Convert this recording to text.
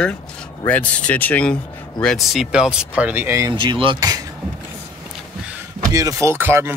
Red stitching, red seatbelts, part of the AMG look. Beautiful carbon.